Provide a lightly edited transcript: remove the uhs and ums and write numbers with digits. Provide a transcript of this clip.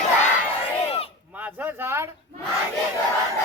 माझं झाड.